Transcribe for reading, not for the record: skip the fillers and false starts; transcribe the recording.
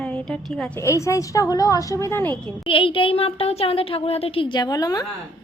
এটা ঠিক আছে, এই সাইজটা হলেও অসুবিধা নেই, কিন্তু এইটাই মাপটা হচ্ছে আমাদের ঠাকুর হাতে ঠিক যায়, বলো মা। হ্যাঁ।